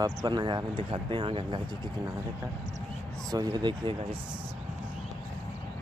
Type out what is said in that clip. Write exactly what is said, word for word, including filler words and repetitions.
आपका नज़ारा दिखाते हैं यहाँ गंगा जी के किनारे का। सो ये देखिएगा इस।